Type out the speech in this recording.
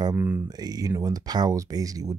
You know, when the powers basically would